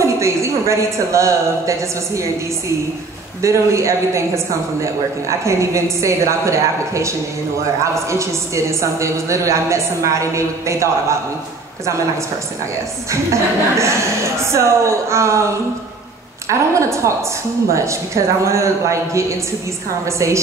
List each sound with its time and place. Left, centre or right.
0.0 s a woman's voice: right
3.4 s a woman's voice: right
13.1 s a woman's voice: right
16.4 s a woman's voice: right